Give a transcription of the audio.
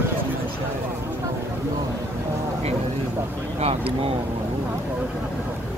Ah, di nuovo.